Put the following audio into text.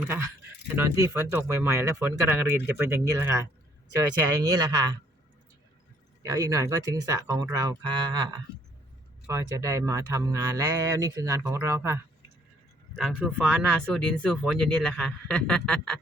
ค่ะ ถนนที่ฝนตกใหม่ๆ และฝนกำลังรินจะเป็นอย่างนี้แหละค่ะเชยแฉะอย่างนี้แหละค่ะ เดี๋ยวอีกหน่อยก็ถึงสระของเราค่ะ ก็จะได้มาทำงานแล้วนี่คืองานของเราค่ะ หลังสู้ฟ้าหน้าสู้ดินสู้ฝนอยู่นี่แหละค่ะ